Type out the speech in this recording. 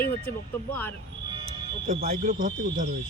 এই হচ্ছে বক্তব্য। আর তো বাইকগুলো কোথা থেকে উদ্ধার হয়েছে?